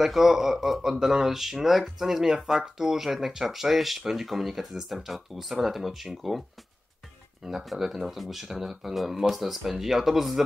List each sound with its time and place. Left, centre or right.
0.0 s speech: centre
7.6 s speech: centre